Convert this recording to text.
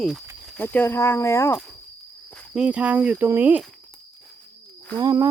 เราเจอทางแล้ว นี่ทางอยู่ตรงนี้ มามา